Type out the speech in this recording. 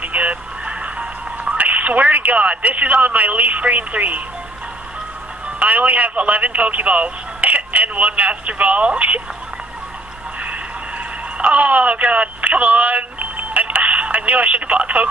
Good. I swear to God, this is on my LeafGreen 3. I only have 11 Pokeballs and one Master Ball. Oh God, come on. I knew I should have bought